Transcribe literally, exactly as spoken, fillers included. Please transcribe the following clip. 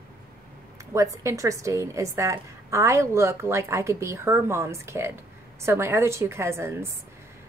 What's interesting is that I look like I could be her mom's kid. So my other two cousins,